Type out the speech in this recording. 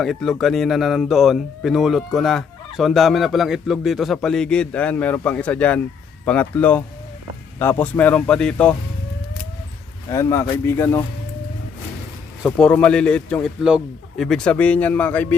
Itlog kanina na nandoon, pinulot ko na. So ang dami na palang itlog dito sa paligid. Ayan, meron pang isa dyan. Pangatlo. Tapos meron pa dito. Ayan mga kaibigan, no. So puro maliliit yung itlog. Ibig sabihin yan mga kaibigan,